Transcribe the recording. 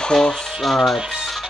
Course, it's